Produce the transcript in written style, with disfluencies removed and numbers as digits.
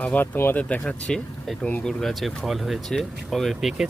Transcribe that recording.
আবার তোমাদের দেখাচ্ছি এই ডুম্বুর গাছে ফল হয়েছে, কবে পেকেছে।